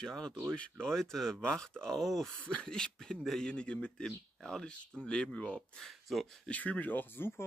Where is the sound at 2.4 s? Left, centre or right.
Left.